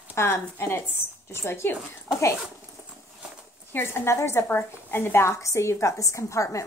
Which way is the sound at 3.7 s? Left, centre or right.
Left.